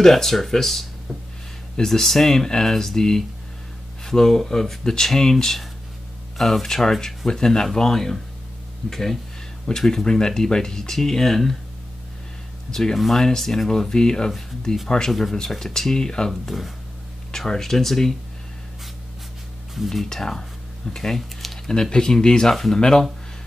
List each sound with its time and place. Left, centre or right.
0.0 s speech: centre
12.7 s speech: centre
15.0 s speech: centre
16.3 s speech: centre
19.7 s speech: centre
20.1 s speech: centre